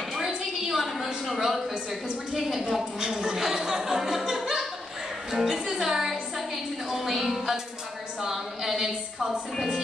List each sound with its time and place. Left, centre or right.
0.4 s a sound: centre
1.7 s music: centre
3.1 s a woman's voice: centre
3.4 s music: centre
7.0 s speech: centre
8.2 s music: centre